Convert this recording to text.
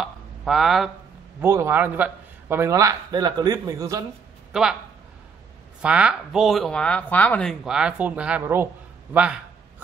Khóa vô hiệu hóa là như vậy. Và mình nói lại, đây là clip mình hướng dẫn các bạn phá vô hiệu hóa khóa màn hình của iPhone 12 Pro và.